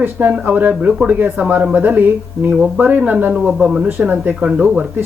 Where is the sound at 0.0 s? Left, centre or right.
Right.